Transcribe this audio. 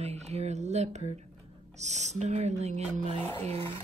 I hear a leopard snarling in my ear.